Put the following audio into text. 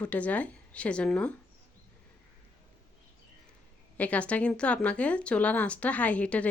ফুটে যায় সেজন্য। এই কাজটা কিন্তু আপনাকে চুলার আঁচটা হাই হিটে।